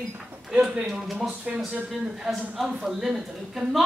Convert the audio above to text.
Airplane or the most famous airplane that has an alpha limiter. It cannot.